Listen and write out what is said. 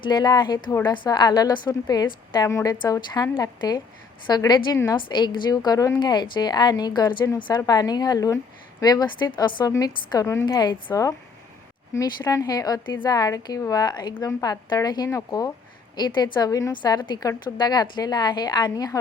घेतलेला आहे थोडंसं आलं लसूण पेस्ट, त्यामुळे चव छान लागते. सगळे जिन्नस एकजीव करून घ्यायचे आणि गरजेनुसार पाणी घालून व्यवस्थित असं मिक्स करून घ्यायचं. मिश्रण हे अति जाड किंवा एकदम पातळही नको. इथे चवीनुसार तिखटसुद्धा घातलेलं आहे आणि.